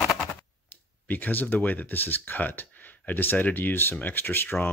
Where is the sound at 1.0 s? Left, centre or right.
Left.